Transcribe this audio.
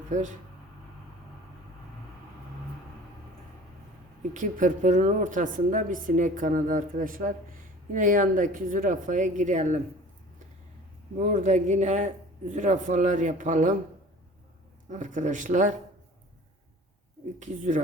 Pırpır. İki pırpırın ortasında bir sinek kanadı arkadaşlar. Yine yandaki zürafaya girelim. Burada yine zürafalar yapalım arkadaşlar. İki zürafa.